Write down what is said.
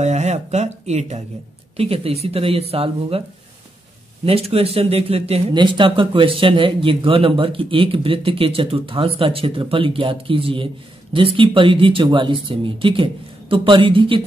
आया है आपका 8 आ गया, ठीक है। तो इसी तरह ये सॉल्व होगा। नेक्स्ट क्वेश्चन देख लेते हैं। नेक्स्ट आपका क्वेश्चन है ये ग नंबर की एक वृत्त के चतुर्थांश का क्षेत्रफल ज्ञात कीजिए जिसकी परिधि 44 सेमी, ठीक है। तो परिधि कितना